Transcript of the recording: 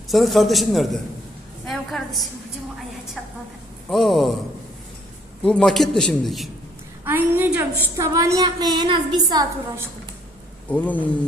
Senin kardeşin nerede? Benim kardeşim hocam ayağı çatladı. Aa, bu maket mi şimdilik? Aynen hocam, şu tabanı yapmaya en az bir saat uğraştım. Oğlum.